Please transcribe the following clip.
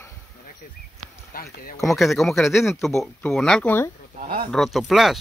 ¿Cómo que le dicen? ¿Tubonal, cómo es? Rotoplas.